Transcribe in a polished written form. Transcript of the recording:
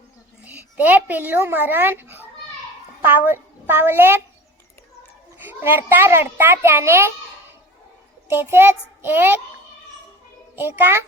ते पिल्लू मरण पावले. रडता रडता त्याने तेथेच एका.